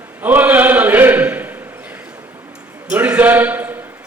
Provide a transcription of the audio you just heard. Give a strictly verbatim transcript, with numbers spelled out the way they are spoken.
ಅವಾಗ ನಾವು ಹೇಳಿದ್ವಿ, ನೋಡಿ ಸರ್.